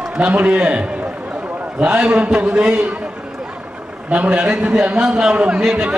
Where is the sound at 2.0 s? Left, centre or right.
Centre.